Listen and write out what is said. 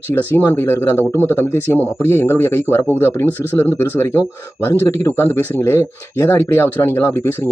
சீமான் கையில் இருக்கிற அந்த ஒட்டுமொத்த தமிழ் தேசியமும் அப்படியே எங்களுடைய கைக்கு வரப்போகுது அப்படின்னு சிறுசுல இருந்து பெருசு வரைக்கும் வரிஞ்சு கட்டிக்கிட்டு உட்கார்ந்து பேசுறீங்களே, எதை அடிப்படையாக வச்சுரா நீங்களாம் அப்படி பேசுறீங்க?